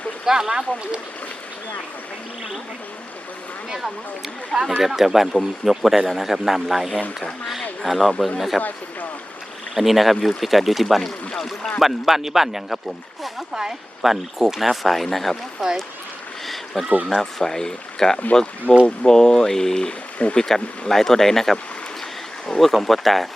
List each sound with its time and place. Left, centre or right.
0.3 s speech: centre
4.8 s speech: centre
9.7 s speech: centre
11.8 s speech: centre
15.6 s speech: centre
16.7 s speech: centre
18.7 s speech: left
19.0 s speech: centre
22.6 s speech: centre